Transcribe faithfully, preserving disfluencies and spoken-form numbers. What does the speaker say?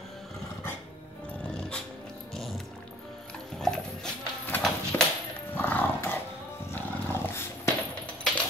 (no speech)